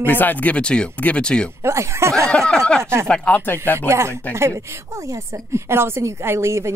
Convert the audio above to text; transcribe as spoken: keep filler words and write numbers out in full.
Besides, give it to you. Give it to you. She's like, I'll take that bling Yeah. bling. Thank you. I would- well, yes. And all of a sudden, you, I leave and.